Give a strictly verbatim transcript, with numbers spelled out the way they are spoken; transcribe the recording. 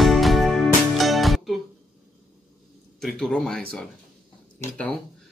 Triturou mais, olha. Então,